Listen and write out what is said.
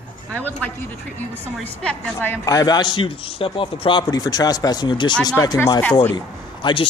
I would like you to treat me with some respect as I am. I have asked you to step off the property for trespassing. You're disrespecting my authority. I just